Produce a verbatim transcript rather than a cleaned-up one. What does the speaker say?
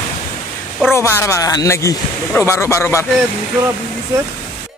Rubber বাগান নাকি? Rubber rubber rubber.